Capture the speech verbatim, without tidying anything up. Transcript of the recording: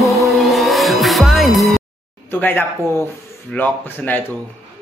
Finding तो guys आपको vlog पसंद आए तो।